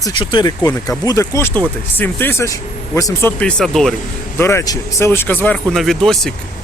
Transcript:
24 коника буде коштувати 7850 доларів. До речі, ссылочка зверху на відосик.